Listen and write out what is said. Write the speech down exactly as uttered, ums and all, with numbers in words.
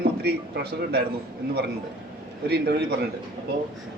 ഒത്തിരി പ്രഷർ ഉണ്ടായിരുന്നു എന്ന് പറഞ്ഞിട്ടുണ്ട്, ഒരു ഇന്റർവ്യൂവിൽ പറഞ്ഞിട്ടുണ്ട്. അപ്പോൾ.